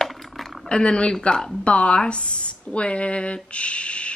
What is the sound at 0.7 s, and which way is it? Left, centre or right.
Speech, left.